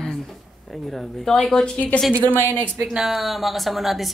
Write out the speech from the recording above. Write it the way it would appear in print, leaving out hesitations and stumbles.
Ay, grabe. Ito kay Coach Kid kasi di ko naman in-expect na makasama natin.